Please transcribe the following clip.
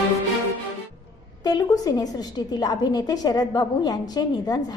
तेलुगू सिनेसृष्टीतील अभिनेते शरद बाबू यांचे निधन झाले.